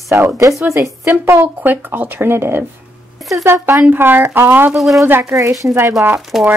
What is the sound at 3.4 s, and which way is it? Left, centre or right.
Speech, right.